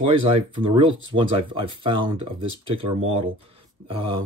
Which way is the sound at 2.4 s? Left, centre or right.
Right.